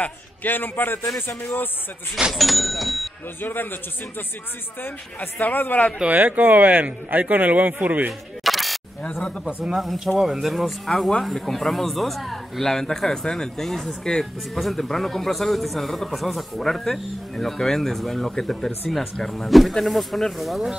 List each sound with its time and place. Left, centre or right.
0.0 s a man's voice: left
2.3 s a man's voice: centre
3.3 s a man's voice: left
5.4 s a man's voice: left
6.0 s a man's voice: right
8.5 s single-lens reflex camera: centre
9.8 s a man's voice: centre
11.2 s speech: centre
14.5 s a man's voice: centre